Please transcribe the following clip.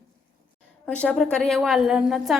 अशा प्रकारे या वालांना.